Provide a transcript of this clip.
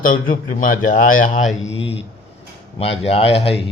झोपली माझ्या आय हाई, माझ्या आय हाई.